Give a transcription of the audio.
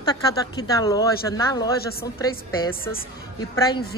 Atacado aqui da loja, na loja são 3 peças e para envio.